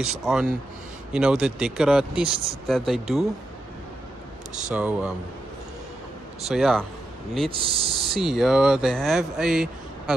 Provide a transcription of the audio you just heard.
On, you know, the Dekra tests that they do. So yeah, let's see. They have a